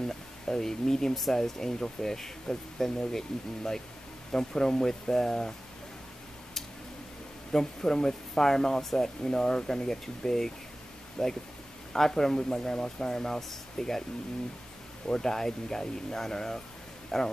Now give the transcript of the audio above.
A medium-sized angelfish, because then they'll get eaten. Like, don't put them with firemouths that, you know, are gonna get too big. Like, if I put them with my grandma's firemouths, they got eaten or died and got eaten. I don't know. I don't.